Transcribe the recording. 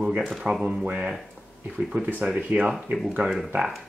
We'll get the problem where if we put this over here, it will go to the back.